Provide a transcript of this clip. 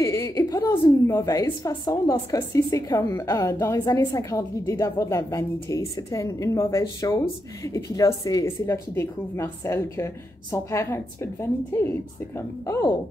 Et pas dans une mauvaise façon. Dans ce cas-ci, c'est comme dans les années 50, l'idée d'avoir de la vanité, c'était une mauvaise chose. Et puis là, c'est là qu'il découvre, Marcel, que son père a un petit peu de vanité. Puis c'est comme, oh!